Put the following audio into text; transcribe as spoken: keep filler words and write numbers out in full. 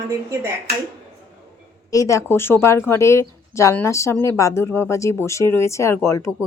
তোমাদেরকে দেখাই। এই দেখো, শোবার ঘরের জানলার সামনে বাদুর বাবাজি বসে রয়েছে আর গল্প।